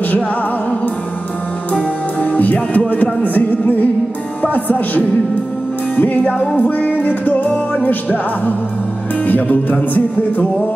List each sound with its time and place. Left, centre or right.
2.1 s music: left
6.6 s music: left